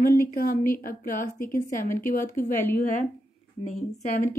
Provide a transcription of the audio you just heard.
लिखा हमने। अब क्लास देखें, 7 के बाद कोई वैल्यू है नहीं, 7 के।